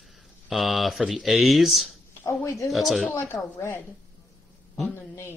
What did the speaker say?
For the A's. Oh, wait, this is also like a red on the name.